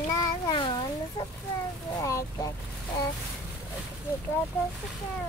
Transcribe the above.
안녕하세요. 오늘 서프라이즈 할 거예요. 제가.